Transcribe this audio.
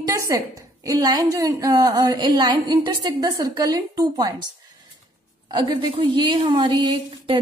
Intersect a line, जो a line intersect the circle in 2 points. अगर देखो ये हमारी एक